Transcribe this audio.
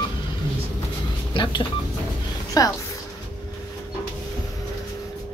Not 12.